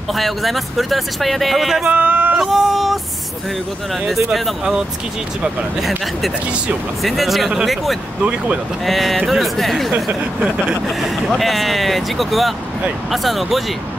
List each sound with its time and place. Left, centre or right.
0.1 s speech: centre
1.9 s a sound: right
2.3 s music: centre
4.1 s speech: centre
8.2 s speech: centre
8.8 s speech: centre